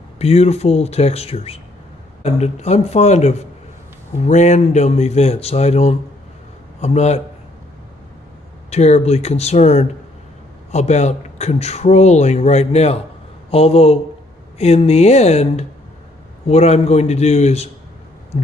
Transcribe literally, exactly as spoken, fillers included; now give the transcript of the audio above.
Beautiful textures. And I'm fond of random events. I don't, I'm not terribly concerned about controlling right now. Although in the end, what I'm going to do is